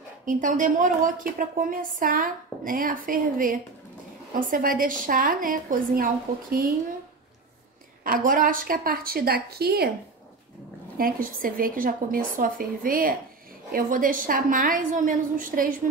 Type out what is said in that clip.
Então, demorou aqui pra começar, né, a ferver. Então, você vai deixar, né, cozinhar um pouquinho. Agora, eu acho que a partir daqui, né, que você vê que já começou a ferver, eu vou deixar mais ou menos uns 3